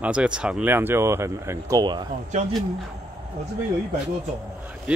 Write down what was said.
那这个产量就很够啊。哦，将近我这边有100多种。